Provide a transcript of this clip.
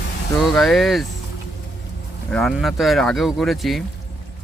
তো গাইস, রান্না তো এর আগেও করেছি।